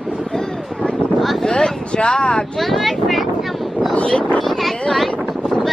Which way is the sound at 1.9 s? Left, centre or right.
Left.